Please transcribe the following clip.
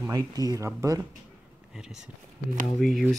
Mighty rubber eraser. Now we use.